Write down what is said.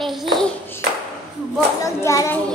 ही बहुत लोग जा रहे हैं।